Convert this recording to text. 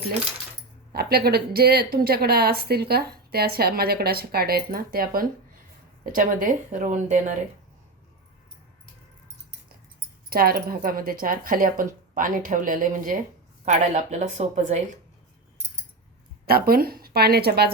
आपल्याकडं जे तुमच्याकडं असतील का ते अशा, माझ्याकडे अशा काड्या आहेत ना, ते आपण त्याच्यामध्ये रोवून देणार आहे. चार भागामध्ये चार. खाली आपण पाणी ठेवलेलं आहे, म्हणजे काढायला आपल्याला सोपं जाईल. तर आपण पाण्याच्या बाजू.